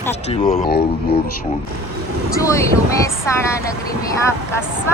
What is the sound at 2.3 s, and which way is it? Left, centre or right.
Speech, centre.